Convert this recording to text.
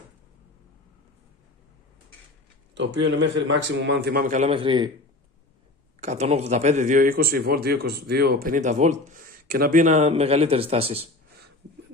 Το οποίο είναι μέχρι maximum, αν θυμάμαι καλά, μέχρι 185, 220 V, 250 V και να μπει ένα μεγαλύτερης τάσης.